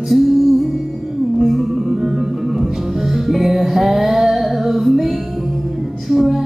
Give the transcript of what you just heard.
To me, you have me.